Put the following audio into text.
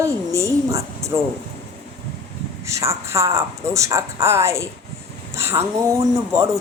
নেই মাত্র। শাখা প্রশাখায় ভাঙন বড়।